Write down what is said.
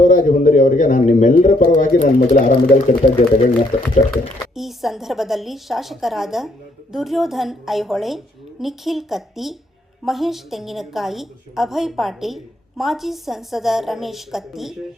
ಬಸವರಾಜ ಹುಂದರಿ ಅವರಿಗೆ ನಾನು ನಿಮ್ಮೆಲ್ಲರ ಪರವಾಗಿ ನಾನು ಮೊದಲು ಆರಂಭದಲ್ಲಿ ಕೃತಜ್ಞತೆಗಳನ್ನ ತರ್ತೇನೆ. ಈ ಸಂದರ್ಭದಲ್ಲಿ ಶಾಸಕರಾದ ದುರ್ಯೋಧನ್ ಐಹೊಳೆ, ನಿಖಿಲ್ ಕತ್ತಿ, ಮಹೇಶ್ ತೆಂಗಿನಕಾಯಿ, ಅಭಯ್ ಪಾಟೀಲ್, ಮಾಜಿ ಸಂಸದ ರಮೇಶ್ ಕತ್ತಿ.